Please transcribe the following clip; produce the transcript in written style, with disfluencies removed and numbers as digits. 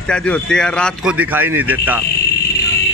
इत्यादि होती है, रात को दिखाई नहीं देता।